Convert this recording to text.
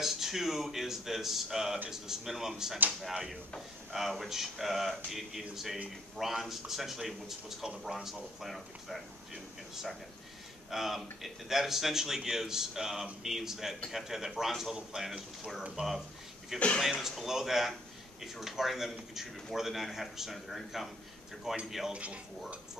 S2 is this minimum essential value, which is a bronze, essentially what's called the bronze level plan. I'll get to that in a second. That essentially means that you have to have that bronze level plan as employer above. If you have a plan that's below that, if you're requiring them to contribute more than 9.5% of their income, they're going to be eligible for